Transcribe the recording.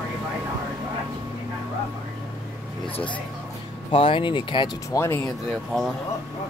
He's just probably need to catch a 20 in the Apollo.